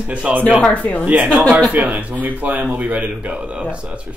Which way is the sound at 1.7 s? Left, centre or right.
Centre.